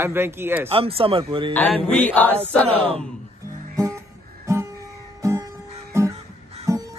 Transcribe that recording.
I'm Venky S. I'm Samar Puri. And we are Sanam.